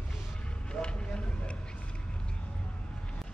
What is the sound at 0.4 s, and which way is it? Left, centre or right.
Vehicle, left.